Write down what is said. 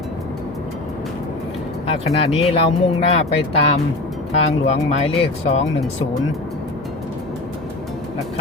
ขณะนี้เรามุ่งหน้าไปตามทางหลวงหมายเลข 210 นะค